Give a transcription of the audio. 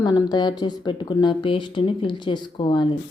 మనం తయారు చేసి పెట్టుకున్న పేస్ట్ని ఫిల్ చేసుకోవాలి.